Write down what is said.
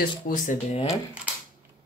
Jest USB.